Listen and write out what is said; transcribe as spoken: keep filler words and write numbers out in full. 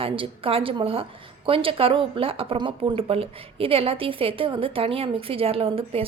அஞ்சு காஞ்ச மிளகா, கொஞ்சம் கருவேப்பிலை, அப்புறமா பூண்டு பல், இது எல்லாத்தையும் சேர்த்து வந்து தனியாக மிக்ஸி ஜாரில் வந்து பேஸ்ட்.